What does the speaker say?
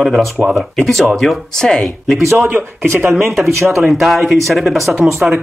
Della squadra. Episodio 6. L'episodio che si è talmente avvicinato all'hentai che gli sarebbe bastato mostrare.